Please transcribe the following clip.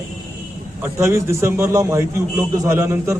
28 डिसेंबरला माहिती उपलब्ध झाल्यानंतर.